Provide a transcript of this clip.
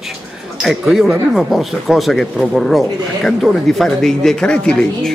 Ecco, io la prima cosa che proporrò a Cantone è di fare dei decreti legge.